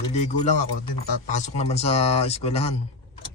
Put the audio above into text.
Liligo lang ako, din pasok naman sa eskwelahan.